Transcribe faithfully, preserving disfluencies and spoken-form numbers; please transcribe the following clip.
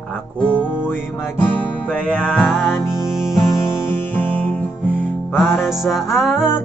Ako'y maging bayani para sa.